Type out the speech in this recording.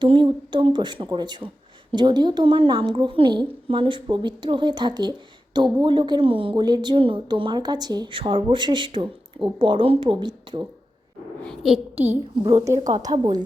তুমি উত্তম প্রশ্ন করেছ। যদিও তোমার নাম গ্রহণেই মানুষ পবিত্র হয়ে থাকে, তবুও লোকের মঙ্গলের জন্য তোমার কাছে সর্বশ্রেষ্ঠ ও পরম পবিত্র একটি ব্রতের কথা বলছি।